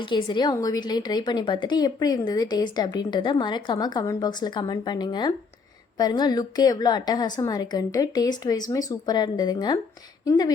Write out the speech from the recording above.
கேசரியை உங்கள் வீட்லேயும் ட்ரை பண்ணி பார்த்துட்டு எப்படி இருந்தது டேஸ்ட் அப்படின்றத மறக்காமல் கமெண்ட் பாக்ஸில் கமெண்ட் பண்ணுங்கள். பாருங்கள், லுக்கே எவ்வளோ அட்டகாசமாக இருக்குன்ட்டு. டேஸ்ட் வைஸுமே சூப்பராக இருந்ததுங்க. இந்த.